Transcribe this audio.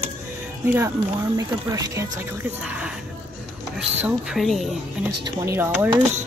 We got more makeup brush kits. Like, look at that. They're so pretty. And it's $20.